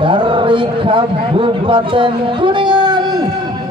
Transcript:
Dari Kabupaten Kuningan.